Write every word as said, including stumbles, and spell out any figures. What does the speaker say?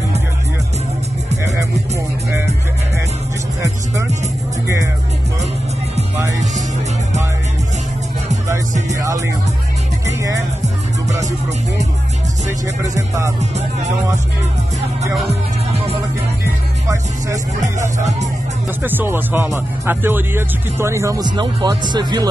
No dia a dia. É, é muito bom. É, é, é distante de quem é urbano, mas, mas dá esse alento. E quem é do Brasil profundo se sente representado. Então eu acho que, que é um tipo de novela que, que faz sucesso por isso, sabe? As pessoas rola a teoria de que Tony Ramos não pode ser vilão.